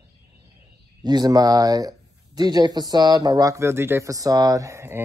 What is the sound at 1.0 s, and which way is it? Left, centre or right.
A man's voice, right.